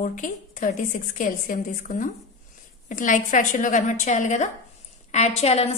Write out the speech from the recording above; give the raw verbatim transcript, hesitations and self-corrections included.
ఫోర్కి థర్టీ సిక్స్కి ఎల్సిఎం తీసుకుందాం. ఇట్లా లైక్ ఫ్రాక్షన్లో కన్వర్ట్ చేయాలి కదా, యాడ్ చేయాలన్నా.